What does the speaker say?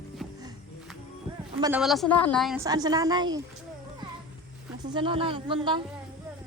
Aba, nawala sa nanay. Nasaan sa nanay? Nasaan sa nanay? Nagpunta.